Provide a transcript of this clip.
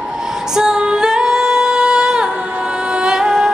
So now.